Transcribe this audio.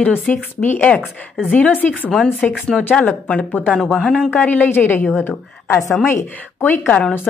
06 BX 0616નો ચાલક પણ પોતાનું વાહન હંકારી લઈ જઈ રહ્યો હતો. આ સમયે કોઈ કારણોસર